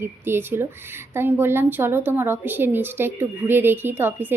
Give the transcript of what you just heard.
Gift দিয়েছিল। তো আমি বললাম চলো তোমার অফিসের নিচটা একটু ঘুরে দেখি। তো অফিসের।